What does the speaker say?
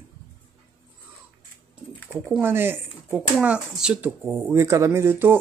ここがね、ここがちょっとこう上から見ると。